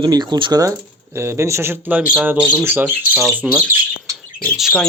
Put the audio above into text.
İlk kuluçkada. Beni şaşırttılar, bir tane doldurmuşlar sağ olsunlar. Çıkan